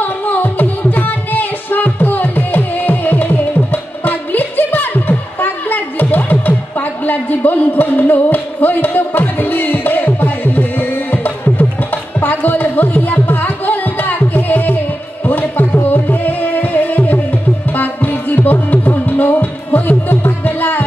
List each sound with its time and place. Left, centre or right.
0.0 s music: left
7.1 s a sound: left
15.2 s music: left